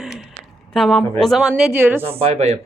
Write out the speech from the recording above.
Tamam. O Kabul ettim. zaman ne diyoruz? O zaman bay bay yap.